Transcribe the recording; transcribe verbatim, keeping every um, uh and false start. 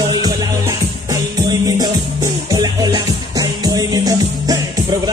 Hola, hola, hay movimiento. Hola, hola, hay movimiento. Hey. Programa.